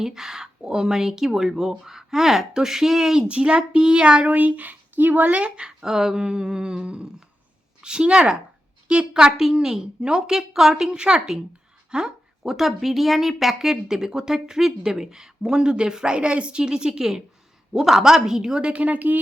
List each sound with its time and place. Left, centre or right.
0.0 s a woman's voice: centre; by 19.2 s right